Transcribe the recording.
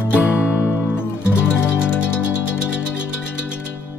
(no speech)